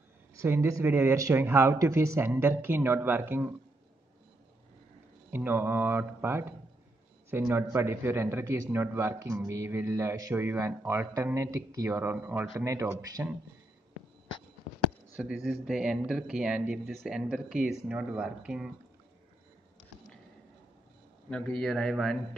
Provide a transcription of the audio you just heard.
So in this video we are showing how to fix enter key not working in Notepad. So in Notepad, if your enter key is not working, we will show you an alternate key or an alternate option. So this is the enter key, and if this enter key is not working, now here I want